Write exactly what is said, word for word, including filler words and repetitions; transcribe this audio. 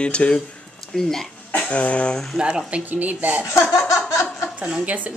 YouTube? No. Uh, I don't think you need that. So I don't guess it.